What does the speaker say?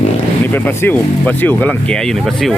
นี่เป็นปลาซิว ปลาซิวกำลังแกะอยู่นี่ ปลาซิว